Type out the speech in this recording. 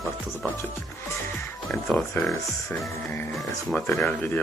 Warto zobaczyć. Entonces es un material video.